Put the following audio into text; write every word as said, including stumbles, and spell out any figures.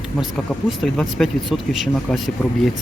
Морська капуста і двадцять п'ять відсотків ще на касі проб'ється.